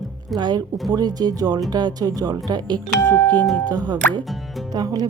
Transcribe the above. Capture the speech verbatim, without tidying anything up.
লাউয়ের উপরে যে জলটা আছে ওই জলটা একটু শুকিয়ে নিতে হবে, তাহলে।